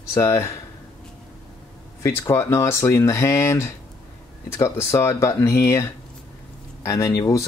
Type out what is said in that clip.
So fits quite nicely in the hand. It's got the side button here, and then you've also